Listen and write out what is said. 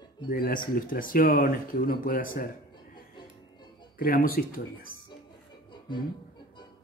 De las ilustraciones que uno puede hacer. Creamos historias.